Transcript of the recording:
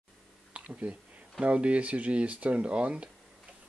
Okay, now the ECG is turned on.